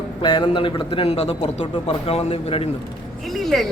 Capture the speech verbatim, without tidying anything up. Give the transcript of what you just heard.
Plan എന്താണ്? ഇവിടെ തന്നെ ഉണ്ടോ അതോ പുറത്തോട്ട് പറക്കാനുള്ള എന്തെങ്കിലും പരിപാടി ഉണ്ടോ? ഇല്ല ഇല്ല.